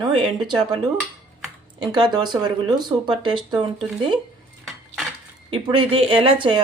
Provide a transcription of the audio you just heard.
ఎండు చేపలు ఇంకా దోస వరుగులు సూపర్ టేస్ట్తో ఉంటుంది. ఇప్పుడు ఇది ఎలా చేయాలి?